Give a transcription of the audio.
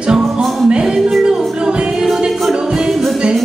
Temps, même l'eau chlorée, l'eau décolorée me fait.